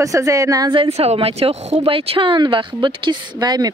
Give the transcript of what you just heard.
Созе нанзен, саломатиҳо хубай. Чанд вақт буд, ки вай.